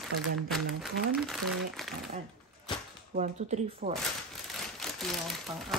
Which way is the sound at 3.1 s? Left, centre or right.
Right.